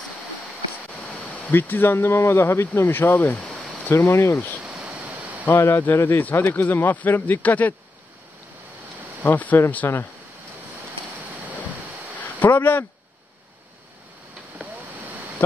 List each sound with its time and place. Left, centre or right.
1.5 s speech: left
4.6 s a sound: centre
5.4 s speech: left
9.2 s speech: left
9.8 s speech: left
12.2 s speech: left